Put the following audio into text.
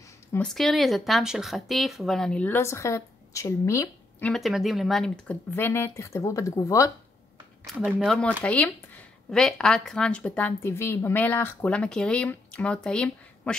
הוא מזכיר לי איזה טעם של חטיף, אבל אני לא זוכרת של מי. אם אתם יודעים למה אני מתכוונת, תכתבו בתגובות. אבל מאוד מאוד טעים. והקראנץ' בטעם טבעי במלח, כולם מכירים, מאוד טעים. כמו